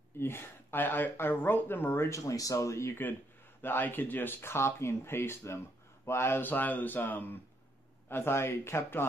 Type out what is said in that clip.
I wrote them originally so that I could just copy and paste them. But as I kept on